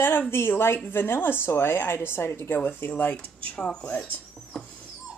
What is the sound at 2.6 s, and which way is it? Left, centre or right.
Speech, left.